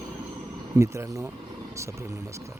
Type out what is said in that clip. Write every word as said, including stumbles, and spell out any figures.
मित्रांनो, सप्रेम नमस्कार.